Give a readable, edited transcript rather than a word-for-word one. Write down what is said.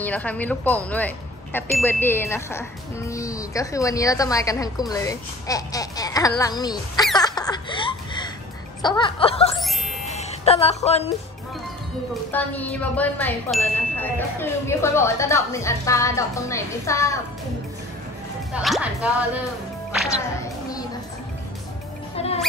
นี่นะคะมีลูกโป่งด้วย Happy Birthday นะคะ นี่ก็คือวันนี้เราจะมากันทั้งกลุ่มเลย แอะแอะแอะหันหลังหนี สภาพแต่ละคน ตอนนี้bubble ใหม่คนแล้วนะคะ ก็คือมีคนบอกว่าจะ drop หนึ่งอัตรา drop ตรงไหนไม่ทราบ แล้วอาหารก็เริ่ม ใช่นี่นะคะ